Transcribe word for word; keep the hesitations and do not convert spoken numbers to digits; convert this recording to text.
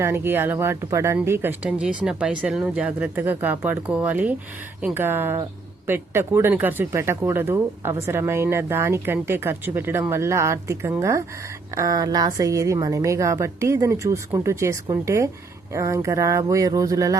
దానికి అలవాటు పడండి. కష్టం చేసిన పైసలను జాగ్రత్తగా కాపాడుకోవాలి. ఇంకా పెట్టకూడని ఖర్చు పెట్టకూడదు. అవసరమైన దానికంటే ఖర్చు పెట్టడం వల్ల ఆర్థికంగా లాస్ అయ్యేది మనమే కాబట్టి దాన్ని చూసుకుంటూ చేసుకుంటే ఇంకా రాబోయే రోజులలో.